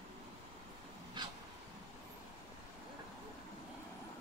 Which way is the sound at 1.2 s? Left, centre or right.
Centre.